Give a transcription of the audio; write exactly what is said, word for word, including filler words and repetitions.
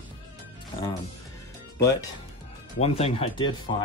Um, but one thing I did find.